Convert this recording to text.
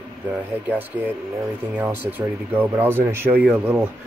The head gasket and everything else that's ready to go. But I was going to show you a little